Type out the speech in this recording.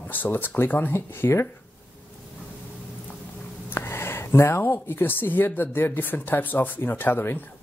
So let's click on here. Now you can see here that there are different types of tethering.